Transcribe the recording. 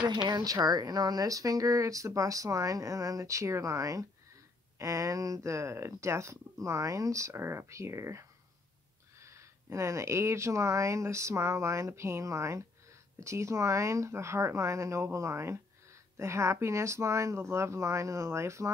The hand chart, and on this finger it's the bust line and then the cheer line, and the death lines are up here. And then the age line, the smile line, the pain line, the teeth line, the heart line, the noble line, the happiness line, the love line, and the life line.